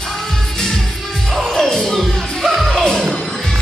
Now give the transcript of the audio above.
Oh, no!